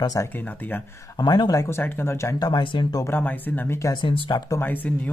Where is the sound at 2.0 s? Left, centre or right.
Left.